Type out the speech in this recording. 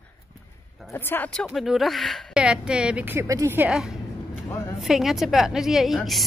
Det tager 2 minutter, at vi køber de her fingre til børnene, de her is.